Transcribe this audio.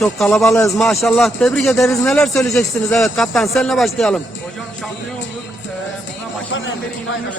Çok kalabalığız maşallah. Tebrik ederiz. Neler söyleyeceksiniz? Evet kaptan, seninle başlayalım. Hocam şampiyon olduk. Buna başından beri inanmıştık.